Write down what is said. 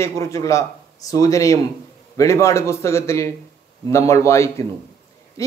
കുറിച്ചുള്ള സൂചനയും വെളിപാട് പുസ്തകത്തിൽ നമ്മൾ വായിക്കുന്നു.